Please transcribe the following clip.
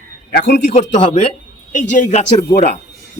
এখন কি করতে হবে, এই যে এই গাছের গোড়া,